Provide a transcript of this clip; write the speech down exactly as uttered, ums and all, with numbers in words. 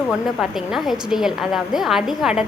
ஒன்று பார்த்தீங்கன்னா ஹெச்டிஎல், அதாவது அதிக அடர்த்தி.